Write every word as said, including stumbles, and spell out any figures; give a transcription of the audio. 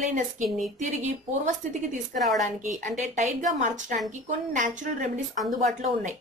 అయిన స్కిన్ ని తిరిగి పూర్వస్థితికి తీసుకురావడానికి, అంటే టైట్ గా మార్చడానికి కొన్ని నేచురల్ రెమెడీస్ అందుబాటులో ఉన్నాయి.